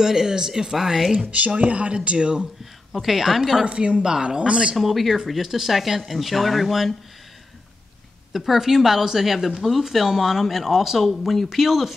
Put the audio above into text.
Good is if I show you how to do the perfume bottles. I'm going to come over here for just a second and show everyone the perfume bottles that have the blue film on them, and also when you peel the